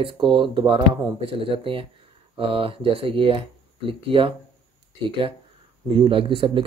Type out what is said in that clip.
इसको दोबारा होम पे चले जाते हैं। जैसे ये है, क्लिक किया, ठीक है, do you like this application.